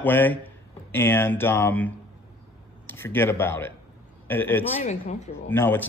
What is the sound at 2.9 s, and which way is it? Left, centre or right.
A man's voice, centre.